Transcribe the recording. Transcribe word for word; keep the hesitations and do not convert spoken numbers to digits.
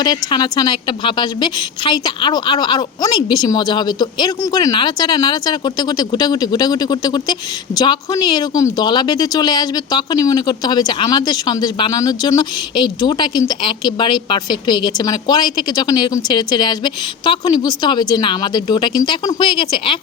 ছানা ছানা একটা ভাব আসবে, খাইতে আরও আরও আরও অনেক বেশি মজা হবে। তো এরকম করে নাড়াচাড়া নাড়াচাড়া করতে করতে, ঘুটাঘুটি ঘুটাঘুটি করতে করতে যখনই এরকম দলা বেঁধে চলে আসবে, তখনই মনে করতে হবে যে আমাদের সন্দেশ বানানোর জন্য এই ডোটা কিন্তু একেবারেই পারফেক্ট হয়ে গেছে। মানে কড়াই থেকে যখন এরকম ছেড়ে ছেড়ে আসবে, তখনই বুঝতে হবে যে না, আমাদের ডোটা কিন্তু এখন হয়ে গেছে।